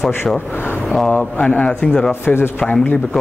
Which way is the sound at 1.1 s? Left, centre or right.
Left.